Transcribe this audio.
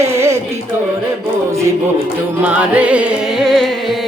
কি করে বুঝিব তোমারে।